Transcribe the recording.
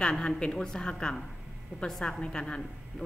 ການຫັນເປັນອຸດສາຫະກຳ, ອຸປະສັກໃນການຫັນເປັນອຸ